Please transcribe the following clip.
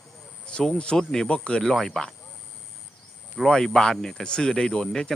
สูงสุดนี่บ่เกิน100 บาท 100 บาทเนี่ยก็ซื้อได้โดนเด้